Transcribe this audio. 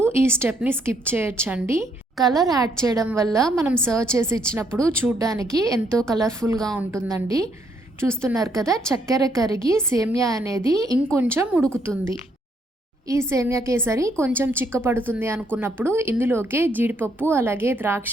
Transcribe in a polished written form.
ఈ stepney skip చేయొచ్చండి. Colour add చేయడం వల్ల మనం సర్వ్ చేసి ఇచ్చినప్పుడు చూడ్డానికి ఎంతో కలర్ఫుల్గా ఉంటుందండి. చూస్తున్నారు కదా, చక్కెర కరిగి సేమియా అనేది ఇంకొంచెం ఉడుకుతుంది. ఈ సేమియా కేసరి కొంచెం చిక్కపడుతుంది అనుకున్నప్పుడు ఇందులోకి జీడిపప్పు అలాగే ద్రాక్ష.